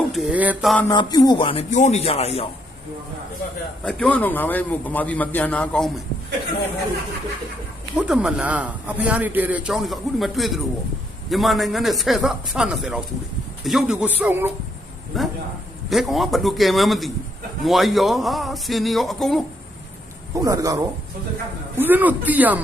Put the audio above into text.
တယ်သာနာပြုဖို့ပါနဲ့ပြောနေကြတာရော။ အဲပြောရင်တော့ငါပဲဗမာပြည်မပြန်တာကောင်းမယ်ဟုတ်တယ်မလား။အဖျားတွေတဲတယ်အကြောင်းတွေဆိုအခုဒီမှာတွေ့သလိုပေါ့။မြန်မာနိုင်ငံနဲ့ဆယ်ဆအဆ20လောက်ဆိုးတယ်အယုတ်တွေကိုစုံလို့နော်ဘယ်ကောင်ကဘလို့ကဲမှန်းမသိဘူး။နွားရောဟာစင်နေရောအကုန်လုံးဟုတ်လားတကားတော့ဦးဇင်းတို့သိရ။